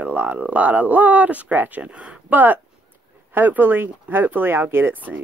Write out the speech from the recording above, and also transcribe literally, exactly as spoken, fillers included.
A lot, a lot, a lot of scratching. But hopefully, hopefully I'll get it soon.